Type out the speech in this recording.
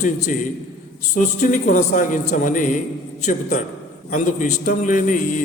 సృష్టిని కొనసాగించమని చెబుతాడు. అందుకు ఇష్టం లేని ఈ